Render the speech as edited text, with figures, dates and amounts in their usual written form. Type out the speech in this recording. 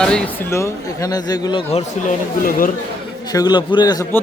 বাড়ি ছিল এখানে, যেগুলো ঘর ছিল, অনেকগুলো ঘর, সেগুলো পুড়ে গেছে।